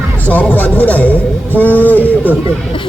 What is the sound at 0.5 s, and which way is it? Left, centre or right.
A man's voice, left.